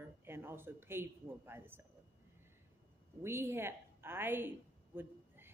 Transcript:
and also paid for by the seller. I would